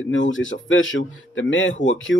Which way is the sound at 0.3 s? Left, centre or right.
Left.